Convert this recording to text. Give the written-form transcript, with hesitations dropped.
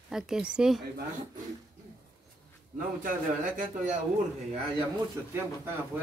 ¿A que sí? Ahí va. No, muchachos, de verdad que esto ya urge, ya mucho tiempo están afuera.